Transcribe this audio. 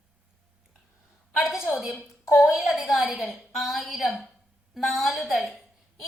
അടുത്ത ചോദ്യം, കോയിൽ അധികാരികൾ, 1000, നാലുതളി. ഈ